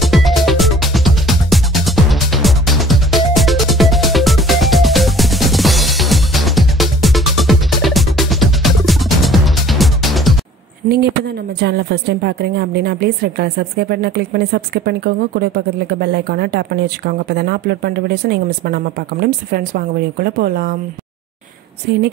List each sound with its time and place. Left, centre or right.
0.0 s music: centre
11.6 s a woman's voice: right